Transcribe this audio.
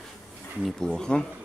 Неплохо.